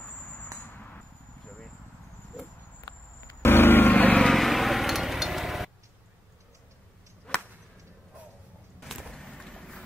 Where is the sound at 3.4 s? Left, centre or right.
Left.